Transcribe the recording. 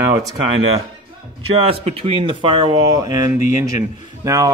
Now it's kind of just between the firewall and the engine. Now,